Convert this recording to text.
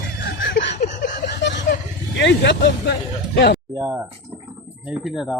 এই। ইয়া, সেই ফিটাটা।